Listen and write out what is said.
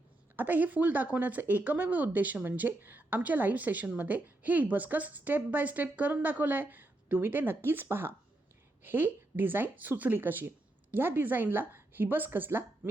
आता हे फूल दाखवण्याचं एकमेव उद्देश म्हणजे आमच्या लाईव्ह सेशनमध्ये हे hibiscus step by step करून दाखवलं आहे, तुम्ही ते नक्कीच पहा. हे डिझाईन सुचली कशी? या डिझाईनला हिबस्कसला मी.